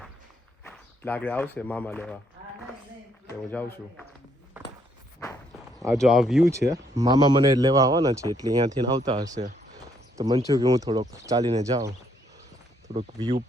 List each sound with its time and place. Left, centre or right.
0.6 s speech: centre
3.2 s speech: centre
5.8 s speech: centre